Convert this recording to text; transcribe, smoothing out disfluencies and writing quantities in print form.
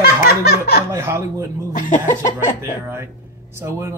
Like Hollywood movie magic right there, right? So we're